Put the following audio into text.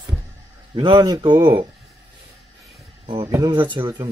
유난히 또 민음사 책을 좀